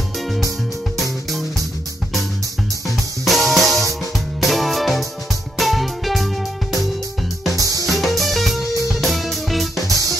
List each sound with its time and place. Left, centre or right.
0.2 s music: centre
3.3 s music: centre
7.5 s music: right
7.8 s music: centre